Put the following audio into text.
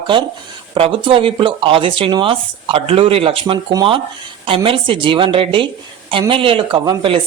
ప్రభుత్వ విప్లు ఆది శ్రీనివాస్, అడ్లూరి లక్ష్మణ్ కుమార్, ఎమ్మెల్సీ జీవన్ రెడ్డి, ఎమ్మెల్యేలు కవ్వంపల్లి.